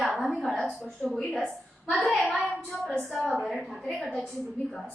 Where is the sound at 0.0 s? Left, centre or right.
Centre.